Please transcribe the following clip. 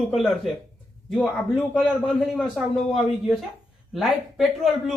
Colour છે. જો, આ બ્લુ કલર બાંધણીમાં સાવ નવો આવી ગયો છે, light petrol blue.